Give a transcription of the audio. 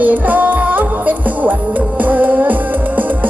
น้องเป็นส่วนเกิน